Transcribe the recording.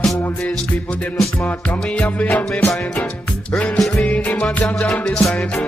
Foolish people, them no smart, come me have me Bible. Early me, him a Jah Jah disciple.